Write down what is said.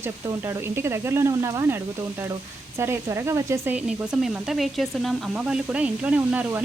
చెప్తూ ఉంటాడు. ఇంటికి దగ్గరలోనే ఉన్నావా అని అడుగుతూ ఉంటాడు. సరే త్వరగా వచ్చేస్తే, నీకోసం మేమంతా వెయిట్ చేస్తున్నాం, అమ్మ వాళ్ళు కూడా ఇంట్లోనే ఉన్నారు అని.